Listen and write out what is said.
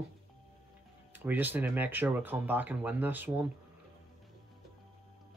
We just need to make sure we come back and win this one.